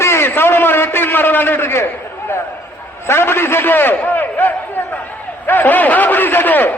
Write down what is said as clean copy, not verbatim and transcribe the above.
சவளமாடு வெற்றி மாடு விளையாண்டுட்டு இருக்கு. சகப்பட்டி சேட்டு, சகப்பட்டி சேட்டு.